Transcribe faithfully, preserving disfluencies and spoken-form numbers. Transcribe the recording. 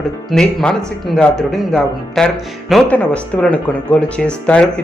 పడుతుంది. మానసికంగా దృఢంగా ఉంటారు. నూతన వస్తువులను కొనుగోలు చేస్తారు.